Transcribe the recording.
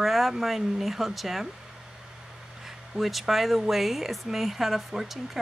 Grab my nail gem, which by the way is made out of 14